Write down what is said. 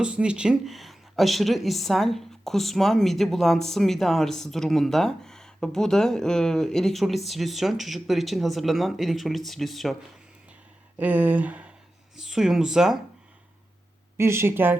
Niçin? Aşırı ishal, kusma, mide bulantısı, mide ağrısı durumunda. Bu da elektrolit solüsyon, çocuklar için hazırlanan elektrolit solüsyon. Suyumuza bir şeker